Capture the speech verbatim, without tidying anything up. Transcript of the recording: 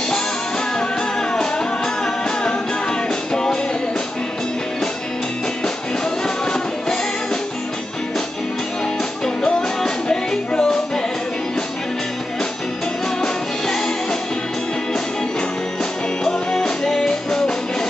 Wild night is calling. Come on and dance. Come on and make romance. Come on and dance. Come on and make romance.